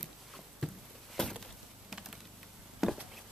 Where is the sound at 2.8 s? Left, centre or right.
Centre.